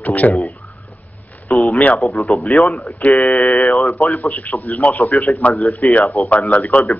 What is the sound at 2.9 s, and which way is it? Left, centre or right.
Speech, left.